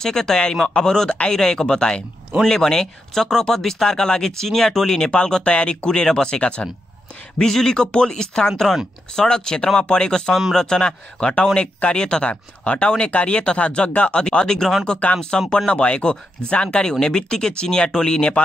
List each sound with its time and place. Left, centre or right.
0.0 s speech: centre
5.1 s speech: left
7.4 s speech: centre
7.7 s speech: left
12.3 s speech: left
15.0 s speech: left
15.5 s speech: left